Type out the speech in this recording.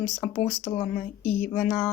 З апостолами, і вона.